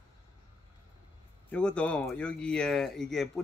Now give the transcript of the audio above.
이것도 여기에 이게 뿌리.